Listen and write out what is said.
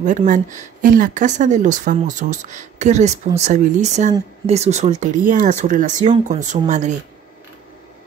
Bergman en La Casa de los Famosos, que responsabilizan de su soltería a su relación con su madre.